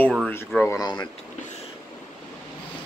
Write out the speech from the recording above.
Growing on it.